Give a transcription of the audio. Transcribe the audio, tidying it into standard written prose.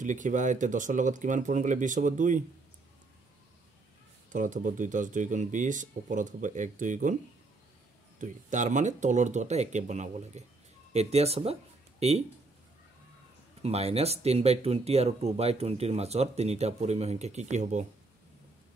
লিখিবা। এতিয়া 10ৰ লগত কিমান পূৰণ কৰিলে 20 হ'ব? 2। তলত হ'ব 2, 10 2 গুণ 20, ওপৰত হ'ব 1 2 গুণ 2। তাৰ মানে তলৰ দুটা একে বনাব লাগে। এতিয়া চাবা, এই -10/20 আৰু 2/20ৰ মাজৰ তিনিটা পৰিমেয় সংখ্যা কি কি হ'ব?